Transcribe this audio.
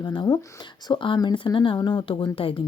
ನಾವು. ಸೊ ಆ ಮೆಣಸನ್ನು ನಾನು ತೊಗೊತಾ ಇದ್ದೀನಿ.